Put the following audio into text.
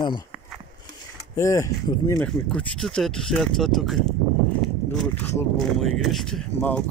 Няма. Отминахме кучетата, ето сега това тук е другото футболно игрище, малко.